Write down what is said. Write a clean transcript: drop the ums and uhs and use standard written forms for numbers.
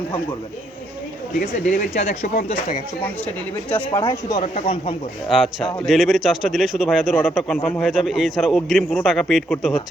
Confirm করবেন, ঠিক আছে? ডেলিভারি চার্জ 150 টাকা, 150 টাকা ডেলিভারি চার্জ পাঠায় শুধু অর্ডারটা কনফার্ম করবেন। আচ্ছা, ডেলিভারি চার্জটা দিলে শুধু ভাইয়াদের অর্ডারটা কনফার্ম হয়ে যাবে, এছাড়া অগ্রিম কোনো টাকা পেড করতে হচ্ছে।